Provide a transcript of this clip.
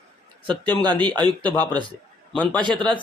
सत्यम गांधी, आयुक्त, भाप्रसे. मनपा क्षेत्रात.